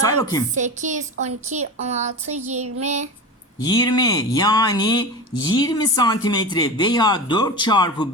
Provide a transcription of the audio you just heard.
Say bakayım. 8, 12, 16, 20. 20, yani 20 santimetre veya 4 çarpı